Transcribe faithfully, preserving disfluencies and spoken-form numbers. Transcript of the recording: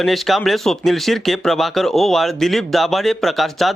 Ganesh Kamble, Swapnil Shirke, Prabhakar Owhal, Dilip Dabhade, Prakash Jadhav.